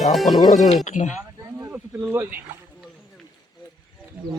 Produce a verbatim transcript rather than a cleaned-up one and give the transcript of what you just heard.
చేపలు కూడా చూడు ఎట్లున్నాయి.